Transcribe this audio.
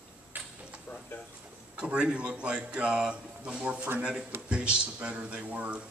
Cabrini looked like the more frenetic the pace, the better they were.